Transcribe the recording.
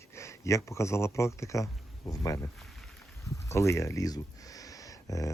Як показала практика в мене, коли я лізу.